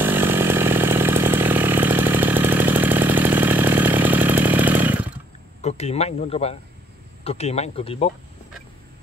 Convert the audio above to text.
Cực kỳ mạnh luôn các bạn. Cực kỳ mạnh, cực kỳ bốc.